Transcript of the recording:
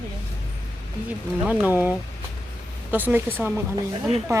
Manok. Tapos may kasamang ano yan. Ano pa?